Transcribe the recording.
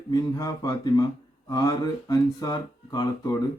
Minha Fathima, 6 Ansar Kalathode.